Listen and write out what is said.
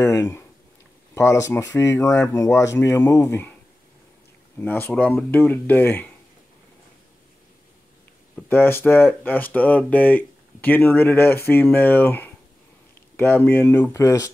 And polish my feed ramp and watch me a movie. And that's what I'm gonna do today. But that's that. That's the update. Getting rid of that female. Got me a new pistol.